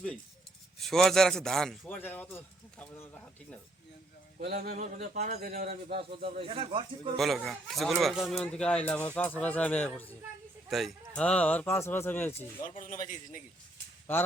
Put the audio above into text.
শোয়ার যা রাখছে ধান। বলো কিছু বলবা? আমি ওখান থেকে আইলাম, আর 5 বাজে আমি আয়া পড়ছি। তাই? হ্যাঁ, আর 5 বাজে আমি আইছি।